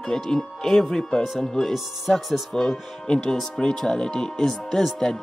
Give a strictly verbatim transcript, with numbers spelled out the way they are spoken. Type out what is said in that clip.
In every person who is successful into spirituality is this, that.